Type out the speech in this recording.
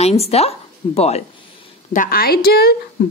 The ball. The idol.